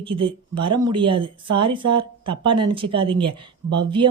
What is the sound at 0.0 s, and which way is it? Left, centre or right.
Speech, centre.